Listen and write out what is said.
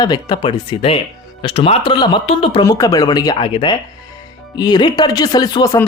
ವ್ಯಕ್ತಪಡಿಸಿದೆ. ಅಷ್ಟು ಮಾತ್ರ ಅಲ್ಲ, ಮತ್ತೊಂದು ಪ್ರಮುಖ ಬೆಳವಣಿಗೆ ಆಗಿದೆ. ಈ ರಿಟ್ ಅರ್ಜಿ ಸಲ್ಲಿಸುವ.